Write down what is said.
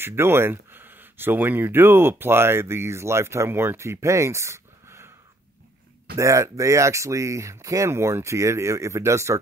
You're doing. So when you do apply these lifetime warranty paints, that they actually can warranty it if it does start.